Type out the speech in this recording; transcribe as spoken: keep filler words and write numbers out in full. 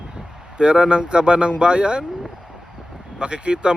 Pera ng kaban ng bayan, makikita.